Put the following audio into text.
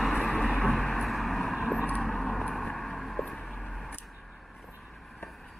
(no speech)